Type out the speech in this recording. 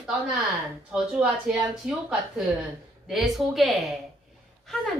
떠난 저주와 재앙, 지옥 같은 내 속에 하나님.